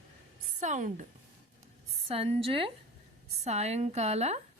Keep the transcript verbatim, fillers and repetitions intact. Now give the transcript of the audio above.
Sound. ಸಂಜೆ, ಸಾಯಂಕಾಲ.